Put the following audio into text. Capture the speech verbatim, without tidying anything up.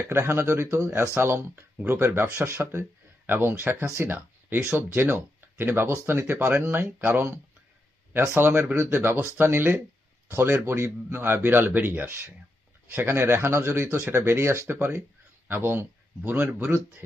রেহানা জড়িত এস আলম গ্রুপের ব্যবসার সাথে এবং শেখ হাসিনা এইসব জেনেও তিনি ব্যবস্থা নিতে পারেন নাই, কারণ এস আলমের বিরুদ্ধে ব্যবস্থা নিলে থলের বড়ি বিড়াল বেরিয়ে আসে, সেখানে রেহানা জড়িত সেটা বেরিয়ে আসতে পারে এবং বোনের বিরুদ্ধে।